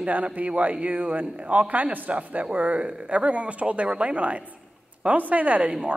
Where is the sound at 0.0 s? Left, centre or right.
Right.